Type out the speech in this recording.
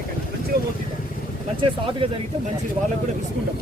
మంచిగా పోతుంది, మంచిగా సాఫీగా జరిగితే మంచిది, వాళ్ళకు కూడా రిస్క్ ఉండదు.